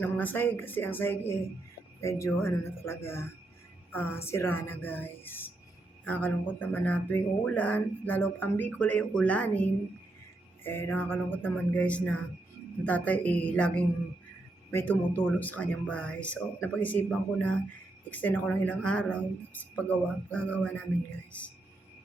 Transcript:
Ng mga sahig kasi ang sahig eh medyo ano na talaga, sira na, guys. Nakakalungkot naman na tuwing uulan, lalo pa ang Bicol ay ulanin. Eh, nakakalungkot naman, guys, na ang tatay eh laging may tumutulo sa kanyang bahay. So, napag-isipan ko na extend ako ng ilang araw tapos paggawa namin, guys.